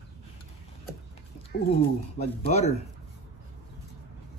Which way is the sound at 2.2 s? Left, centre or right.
Centre.